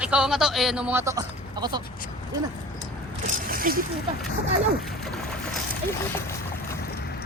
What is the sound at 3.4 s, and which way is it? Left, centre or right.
Zipper, right.